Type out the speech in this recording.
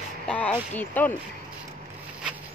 ตาเอากี่ต้น